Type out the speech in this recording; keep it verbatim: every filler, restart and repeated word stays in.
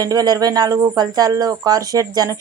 రెండు వేల ఇరవై నాలుగు ఫలితాల్లో కారుషెడ్ జన.